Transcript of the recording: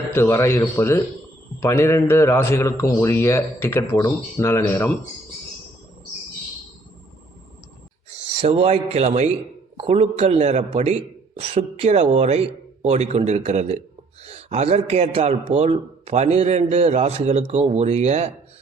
அடுத்து வர இருப்பது 12 ராசிகளுக்கும் உரிய டிக்கெட் போடும் நல்ல நேரம். செவ்வாய்க்கிழமை குலுக்கல் நேரப்படி சுக்கிர ஓரை ஓடிக்கொண்டிருக்கிறது. அதற்கேற்றால் போல் 12 ராசிகளுக்கும் உரிய.